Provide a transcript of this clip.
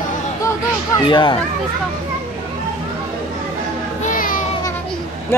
Iya.